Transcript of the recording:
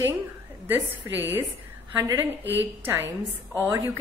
This phrase 108 times, or you